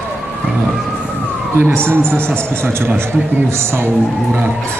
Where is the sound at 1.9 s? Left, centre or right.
Right.